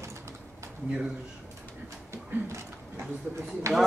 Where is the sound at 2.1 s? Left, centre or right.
Right.